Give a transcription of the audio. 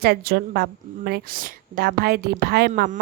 চারজন, মানে দা ভাই, দি ভাই, মাম্মা।